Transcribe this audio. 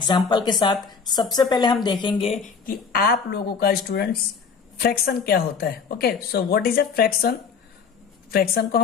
Example के साथ। सबसे पहले हम देखेंगे कि आप लोगों का स्टूडेंट्स फ्रैक्शन क्या होता है। Okay, so what is a fraction? Fraction को।